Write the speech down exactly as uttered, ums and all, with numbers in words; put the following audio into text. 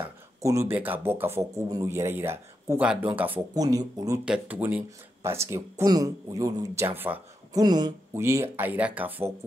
K'olu bɛ ka bɔ k'a fɔ k'u bɛn'u yɛrɛ yira, k'u k'a dɔn k'a fɔ k'u ni olu tɛ tuguni, parce que kunu u y'olu janfa, kunu u ye a yira k'a fɔ.